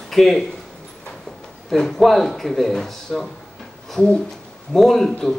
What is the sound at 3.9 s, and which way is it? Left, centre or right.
Speech, centre.